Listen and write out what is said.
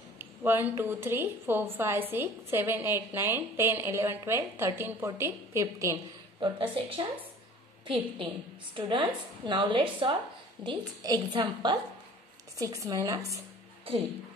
1, 2, 3, 4, 5, 6, 7, 8, 9, 10, 11, 12, 13, 14, 15. Total sections 15. Students, now let's solve this example 6 minus 3.